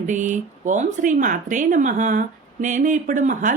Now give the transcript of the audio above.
ఓం శ్రీ మాత్రే నమః. నేను ఇప్పుడు.